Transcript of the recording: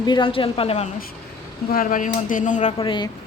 বিড়াল টিড়াল পালে মানুষ, ঘর বাড়ির মধ্যে নোংরা করে।